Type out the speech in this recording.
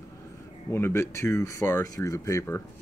One a bit too far through the paper.